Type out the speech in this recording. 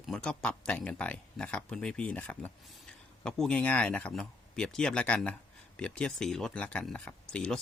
มันก็ปรับแต่งกันไปนะครับเพื่อนๆพี่ๆนะครับเนาะ ก็พูดง่ายๆนะครับเนาะเปรียบเทียบแล้วกันนะเปรียบเทียบสีรถแล้วกันนะครับสีรถ